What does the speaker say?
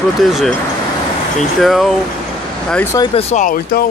Proteger. Então, é isso aí, pessoal. Então,